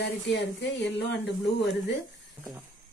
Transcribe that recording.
கிளாரிட்டியா இருக்கு. Yellow and blue வருது.